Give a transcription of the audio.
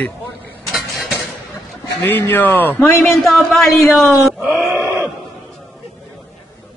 Niño. Movimiento válido.